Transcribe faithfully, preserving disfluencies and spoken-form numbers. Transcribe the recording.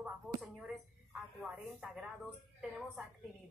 Bajó, señores, a cuarenta grados. Tenemos actividad.